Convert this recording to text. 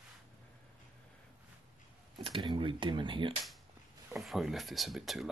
It's getting really dim in here. I've probably left this a bit too late.